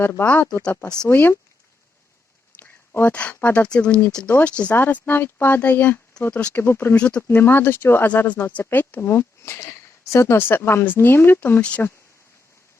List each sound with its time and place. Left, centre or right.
0.0 s speech: left
2.6 s a sound: left
3.1 s speech: centre
6.6 s speech: left
6.9 s speech: centre
7.2 s speech: left